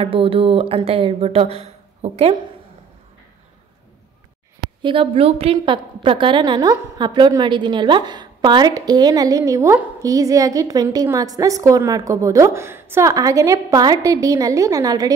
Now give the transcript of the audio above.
ಮಾಡ್ಬೋದು ಅಂತ ಹೇಳ್ಬಿಟ್ಟು. ಓಕೆ, ಈಗ ಬ್ಲೂ ಪ್ರಿಂಟ್ ಪ್ರಕಾರ ನಾನು ಅಪ್ಲೋಡ್ ಮಾಡಿದ್ದೀನಿ ಅಲ್ವಾ. ಪಾರ್ಟ್ ಎನಲ್ಲಿ ನೀವು ಈಸಿಯಾಗಿ 20 ಮಾರ್ಕ್ಸ್ನ ಸ್ಕೋರ್ ಮಾಡ್ಕೋಬೋದು. ಸೊ ಹಾಗೆಯೇ ಪಾರ್ಟ್ ಡಿನಲ್ಲಿ ನಾನು ಆಲ್ರೆಡಿ